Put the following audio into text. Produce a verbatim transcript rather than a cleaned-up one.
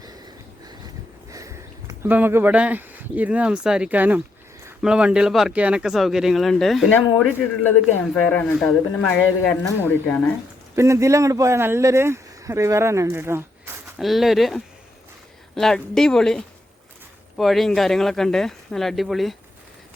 അപ്പോൾ നമുക്ക് ഇവിടെ ഇരുന്ന് സംസാരിക്കാനും നമ്മളെ വണ്ടികൾ പാർക്ക് ചെയ്യാനൊക്കെ സൗകര്യങ്ങളുണ്ട്. പിന്നെ മൂടിയിട്ടിട്ടുള്ളത് ക്യാമ്പ് ഫയർ ആണ് കേട്ടോ. അത് പിന്നെ മഴയായത് കാരണം മൂടിയിട്ടാണ്. പിന്നെ ഇതിലങ്ങോട്ട് പോയാൽ നല്ലൊരു റിവർ തന്നെ ഉണ്ട് കേട്ടോ. നല്ലൊരു നല്ല അടിപൊളി പുഴയും കാര്യങ്ങളൊക്കെ ഉണ്ട്. നല്ല അടിപൊളി.